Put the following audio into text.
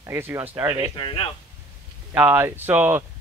I guess if you want to start it. Start it now. So.